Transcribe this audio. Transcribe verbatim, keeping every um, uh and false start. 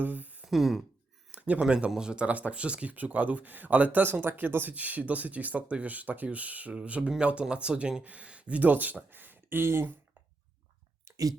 Hmm, nie pamiętam może teraz tak wszystkich przykładów, ale te są takie dosyć, dosyć istotne, wiesz, takie już, żebym miał to na co dzień widoczne. I, i